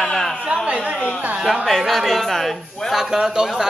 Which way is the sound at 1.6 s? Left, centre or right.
Centre.